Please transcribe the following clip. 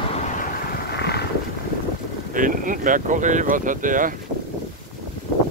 Hinten, Mercury, was hat der?